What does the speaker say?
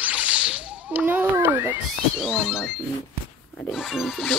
No, that's so unlucky. I didn't mean to get